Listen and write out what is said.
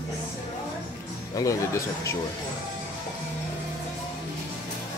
I'm gonna get this one for sure.